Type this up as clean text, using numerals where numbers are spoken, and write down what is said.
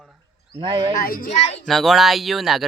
નગોણા આવી ગયું. નાગર.